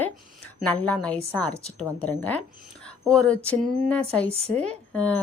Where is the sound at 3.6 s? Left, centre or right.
Right.